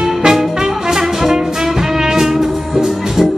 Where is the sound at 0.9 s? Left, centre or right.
Centre.